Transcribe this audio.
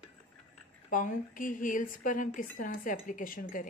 पाँव की हील्स पर हम किस तरह से एप्लीकेशन करें।